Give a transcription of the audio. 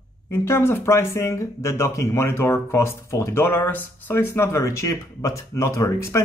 In terms of pricing, the docking monitor costs $40, so it's not very cheap, but not very expensive.